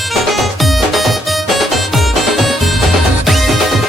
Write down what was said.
(no speech)